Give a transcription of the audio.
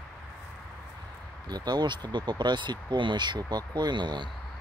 Для того, чтобы попросить помощи у покойного,